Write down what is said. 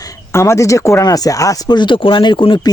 আমাদের যে কোরআন আছে, আজ পর্যন্ত কোরআনের কোনো